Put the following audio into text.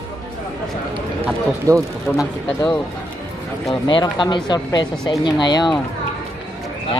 Tapos doon, kukunan kita doon. So, meron kami sorpresa sa inyo ngayon.